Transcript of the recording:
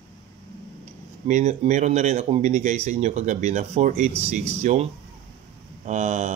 Meron na rin akong binigay sa inyo kagabi na 486 yung